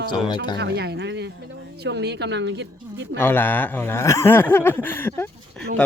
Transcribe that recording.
สองรายการ ช่องข่าวใหญ่นะเนี่ย ช่วงนี้กำลังฮิตฮิตมาก เอาละเอาละ ลง